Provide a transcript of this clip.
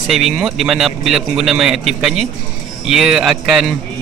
Saving mode, di mana apabila pengguna mengaktifkannya, ia akan